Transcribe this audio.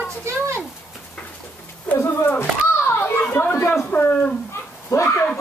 What you doing? This is a contest for birthday.